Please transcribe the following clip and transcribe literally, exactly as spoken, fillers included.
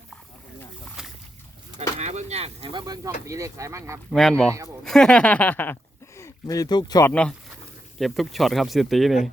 ปัญหาเบื้องยากให้ว่าเบื้องช่องตีเลขสายมั่นครับ แม่นบ่ ครับผม มีทุกช็อตเนาะเก็บทุกช็อตครับเสียตีนี่